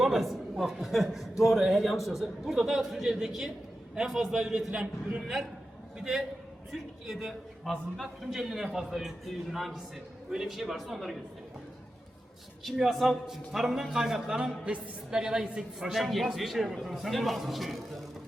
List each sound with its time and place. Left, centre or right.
0.0 s a man's voice: centre
4.7 s a man's voice: centre
6.0 s a man's voice: centre
8.4 s a man's voice: centre
12.6 s a man's voice: centre